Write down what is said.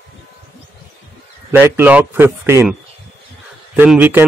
Like log 15, then we can